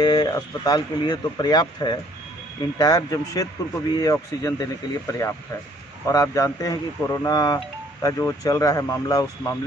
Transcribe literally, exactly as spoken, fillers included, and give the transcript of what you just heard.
अस्पताल के लिए तो पर्याप्त है, इंटायर जमशेदपुर को भी ये ऑक्सीजन देने के लिए पर्याप्त है। और आप जानते हैं कि कोरोना का जो चल रहा है मामला, उस मामले।